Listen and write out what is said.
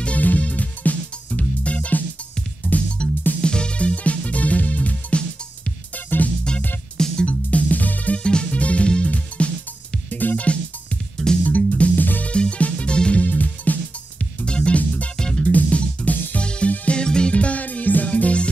Everybody's always.